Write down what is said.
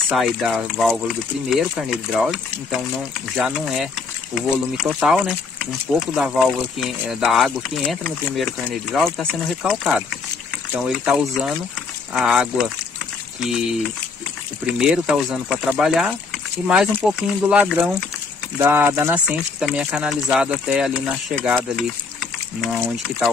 Sai da válvula do primeiro carneiro hidráulico, então já não é o volume total, né? Um pouco da válvula da água que entra no primeiro carneiro hidráulico está sendo recalcado. Então ele está usando a água que o primeiro está usando para trabalhar e mais um pouquinho do ladrão da nascente, que também é canalizado até ali na chegada ali, onde que está.